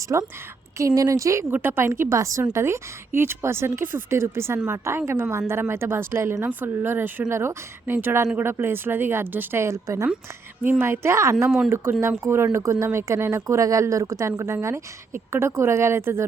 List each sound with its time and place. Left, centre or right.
0.1 s a woman's voice: right
0.8 s a woman's voice: right
1.5 s speech: right
10.6 s a woman's voice: right